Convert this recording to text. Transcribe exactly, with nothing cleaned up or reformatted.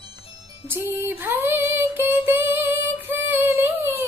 जी भर के देख।